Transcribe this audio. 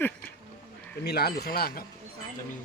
จะมีร้านอยู่ข้างล่างครับ จะมี